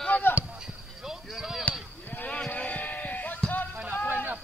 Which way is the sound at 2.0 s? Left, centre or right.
Left.